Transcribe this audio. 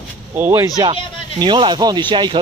我问一下，牛奶凤梨现在一颗。